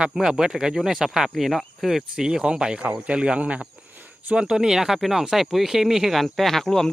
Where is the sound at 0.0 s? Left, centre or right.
Centre.